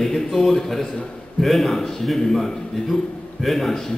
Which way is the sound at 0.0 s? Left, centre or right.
Centre.